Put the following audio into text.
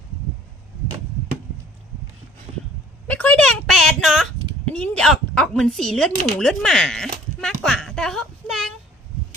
ไม่ค่อยแดงแปดเนาะ อันนี้จะออกเหมือนสีเลือดหมูเลือดหมามากกว่า แต่เฮ้ยแดง